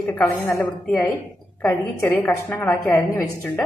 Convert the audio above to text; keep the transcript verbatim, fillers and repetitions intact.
കളഞ്ഞ് നല്ല വൃത്തിയായി കഴുകി ചെറിയ കഷ്ണങ്ങളാക്കി അരിഞ്ഞു വെച്ചിട്ടുണ്ട്.